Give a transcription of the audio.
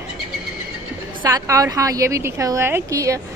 साथ। और हाँ, ये भी लिखा हुआ है कि।